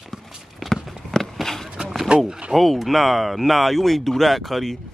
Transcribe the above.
Oh, nah, you ain't do that, Cuddy.